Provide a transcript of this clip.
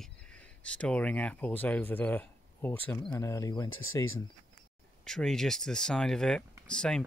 storing apples over the autumn and early winter season. Tree just to the side of it, same